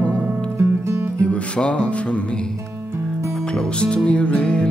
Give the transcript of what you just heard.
You were far from me, how close to me really.